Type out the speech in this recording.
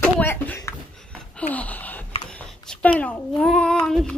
It's been a long,